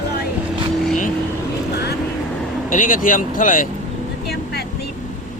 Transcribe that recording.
อร่อย หืม อันนี้กระเทียมเท่าไหร่ กระเทียม80